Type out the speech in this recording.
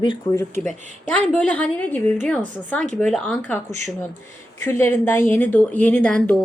Bir kuyruk gibi. Yani böyle hani ne gibi biliyor musun? Sanki böyle anka kuşunun küllerinden yeniden.